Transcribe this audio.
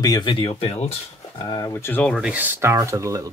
Be a video build, which has already started a little.